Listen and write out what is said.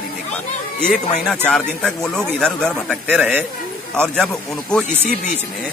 एक बार 1 महीना 4 दिन तक वो लोग इधर उधर भटकते रहे और जब उनको इसी बीच में।